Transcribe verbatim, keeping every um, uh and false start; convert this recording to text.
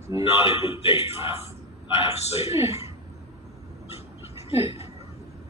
Not a good date, I have, I have to say. Hmm. Hmm.